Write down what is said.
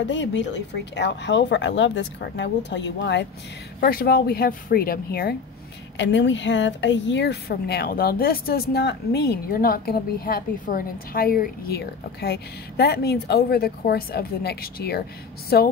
They immediately freak out. However, I love this card, and I will tell you why. First of all, we have freedom here. And then we have a year from now. Now, this does not mean you're not going to be happy for an entire year, okay? That means over the course of the next year, so